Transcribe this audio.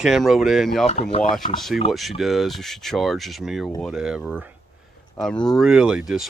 Camera over there and y'all can watch and see what she does, if she charges me or whatever. I'm really disappointed.